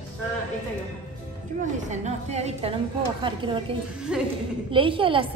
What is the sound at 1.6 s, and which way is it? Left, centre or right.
A woman's voice, right.